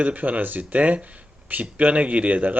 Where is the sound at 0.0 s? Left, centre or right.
Right.